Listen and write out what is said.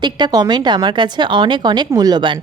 প্রত্যেকটা কমেন্ট আমার কাছে অনেক অনেক মূল্যবান।